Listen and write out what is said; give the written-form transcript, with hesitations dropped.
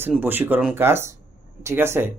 বশীকরণ কাজ, ঠিক আছে।